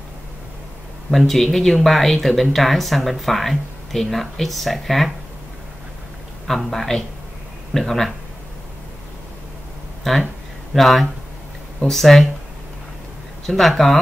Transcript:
Mình chuyển cái dương 3y từ bên trái sang bên phải thì nó x sẽ khác âm 3y. Được không nào? Đấy. Rồi, câu C. Chúng ta có.